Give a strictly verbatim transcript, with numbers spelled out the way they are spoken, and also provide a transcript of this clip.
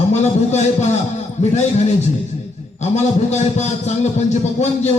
आम्हाला भूक आहे पहा मिठाई खाण्याची, आम्हाला भूक आहे पहा चांगलं पंचपक्वान जेवण.